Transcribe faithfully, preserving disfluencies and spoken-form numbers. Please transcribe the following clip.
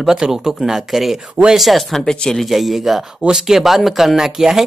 रोक टोक ना करे, वो ऐसे स्थान पे चले जाइएगा। उसके बाद में करना क्या है।